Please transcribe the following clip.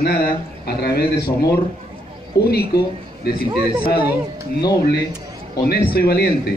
Nada a través de su amor único, desinteresado, noble, honesto y valiente.